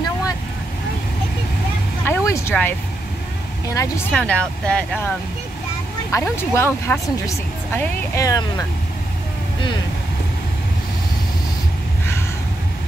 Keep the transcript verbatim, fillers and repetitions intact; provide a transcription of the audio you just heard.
You know what? I always drive, and I just found out that um, I don't do well in passenger seats. I am... Mm.